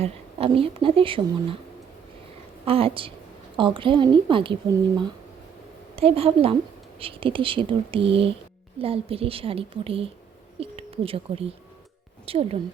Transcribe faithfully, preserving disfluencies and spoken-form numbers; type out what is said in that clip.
আমি আপনাদের সুমনা। আজ অগ্রহায়ণী মাঘী পূর্ণিমা, তাই ভাবলাম সিঁথিতে সিঁদুর দিয়ে লাল পেড়ে শাড়ি পরে একটু পুজো করি। চলুন।